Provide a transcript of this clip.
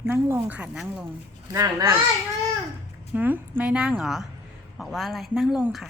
นั่งลงค่ะ นั่งลง นั่งนั่ง หืมไม่นั่งเหรอ บอกว่าอะไร นั่งลงค่ะ